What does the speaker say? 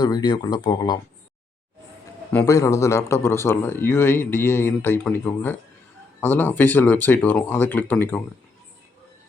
வீடியோக்குள்ளே போகலாம். மொபைல் அல்லது லேப்டாப் ப்ரௌசரில் UIDAIன்னு டைப் பண்ணிக்கோங்க. அதில் அஃபிஷியல் வெப்சைட் வரும், அதை கிளிக் பண்ணிக்கோங்க.